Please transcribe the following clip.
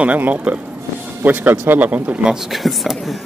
Non è un'opera. Puoi scalciarla quanto... No, scherzando.